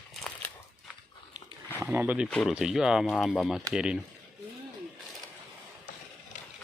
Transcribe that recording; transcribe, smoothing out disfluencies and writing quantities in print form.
આમાં બધું પૂરું થઈ ગયું, આમાં આંબામાં કેરીનું.